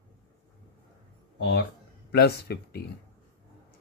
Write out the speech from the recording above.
और प्लस 15।